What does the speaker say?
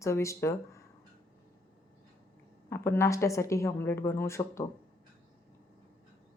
चविष्ट. आपण नाश्त्यासाठी हे ऑमलेट बनवू शकतो.